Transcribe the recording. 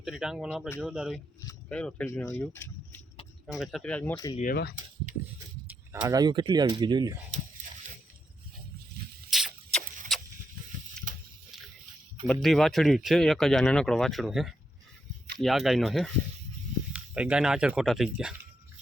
છત્રી ટાંગવાનો આપણે જોરદાર હોય કર્યો થેલીનો યુ, કેમ કે છત્રી આજ મોટી લઈએ એવા. આ ગાયો કેટલી આવી ગઈ જોઈ લ્યો. બધી વાછડી છે, એક જ આ નાનકડો વાછડો છે, એ આ ગાયનો છે. પછી ગાયના આચર ખોટા થઈ ગયા.